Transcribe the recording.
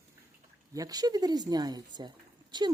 Якщо відрізняється, чим